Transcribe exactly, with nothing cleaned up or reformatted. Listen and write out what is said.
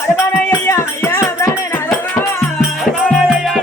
పరిపాలనయ్యా అయ్యా ప్రాణనాథ.